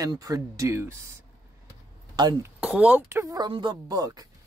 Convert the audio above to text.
And produce. A quote from the book.